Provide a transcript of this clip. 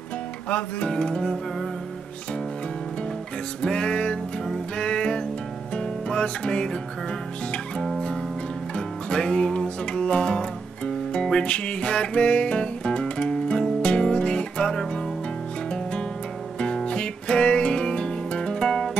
Of the universe, as man for man was made a curse, the claims of law which he had made unto the uttermost he paid.